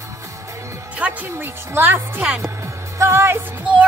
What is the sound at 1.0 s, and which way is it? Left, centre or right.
A woman's voice, right.